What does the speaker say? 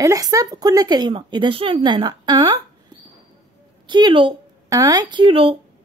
على حساب كل كلمة. إذا شنو عندنا هنا؟ 1 كيلو، 1 كيلو.